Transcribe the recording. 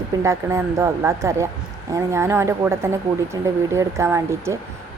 ഉണ്ടാക്കണേ എന്തോ അള്ളാഹ്ക്കറിയാം. അങ്ങനെ ഞാനും അവന്റെ കൂടെ തന്നെ കൂടിയിട്ടുണ്ട് വീഡിയോ എടുക്കാൻ വേണ്ടിയിട്ട്.